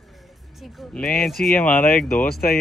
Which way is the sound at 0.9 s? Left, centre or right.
Centre.